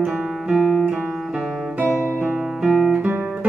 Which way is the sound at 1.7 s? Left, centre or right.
Right.